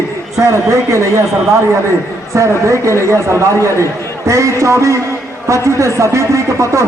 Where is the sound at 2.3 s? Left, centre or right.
Right.